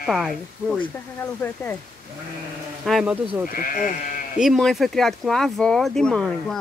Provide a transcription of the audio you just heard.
Pai. Foi. Poxa, que ela que é? Ah, irmã dos outros. É. E mãe foi criada com a avó de mãe. Com a